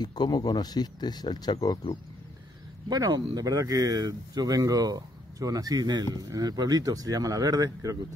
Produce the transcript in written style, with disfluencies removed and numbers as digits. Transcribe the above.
¿Y cómo conociste al Chaco Club? Bueno, la verdad que yo nací en el pueblito, se llama La Verde, creo que